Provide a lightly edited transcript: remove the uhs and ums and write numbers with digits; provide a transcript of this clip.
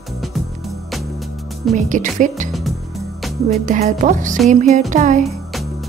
Make it fit with the help of same hair tie.